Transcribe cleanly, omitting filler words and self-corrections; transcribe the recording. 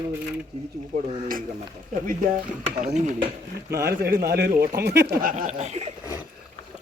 ചിരിച്ചു ഊപ്പാട് വന്നു ഈ കണ്ണപ്പ. പറഞ്ഞു. നാല് സൈഡ് നാല് പേര് ഓട്ടം.